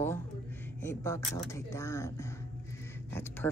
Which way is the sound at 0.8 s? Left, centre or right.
Centre.